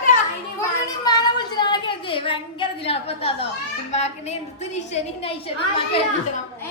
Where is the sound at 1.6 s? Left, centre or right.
Centre.